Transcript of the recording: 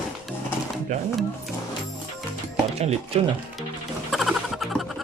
Yan. Parang siyang lechon ah.